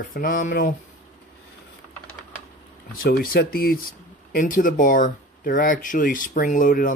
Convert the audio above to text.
Phenomenal. So we set these into the bar. They're actually spring loaded on.